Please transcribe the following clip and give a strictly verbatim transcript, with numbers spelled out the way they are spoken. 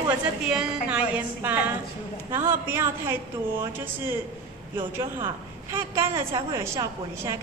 我这边拿盐巴，然后不要太多，就是有就好，它干了才会有效果。你现在。